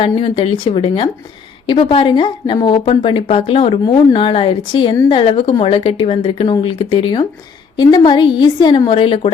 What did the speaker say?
தண்ணியும் தெளித்து விடுங்க. இப்போ பாருங்கள், நம்ம ஓப்பன் பண்ணி பார்க்கலாம். ஒரு 3 நாள் ஆயிடுச்சு. எந்த அளவுக்கு முளை கட்டி வந்திருக்குன்னு உங்களுக்கு தெரியும். இந்த மாதிரி ஈஸியான முறையில் கூட.